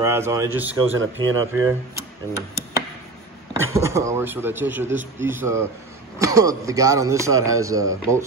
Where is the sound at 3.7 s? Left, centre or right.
Centre.